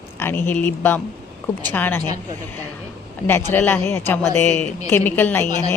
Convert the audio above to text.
आणि हे lip balm खूप छान आहे. प्रोडक्ट आहे. नॅचरल आहे, ह्याच्यामध्ये केमिकल नाही आहे.